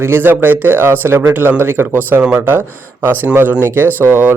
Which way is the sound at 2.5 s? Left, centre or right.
Right.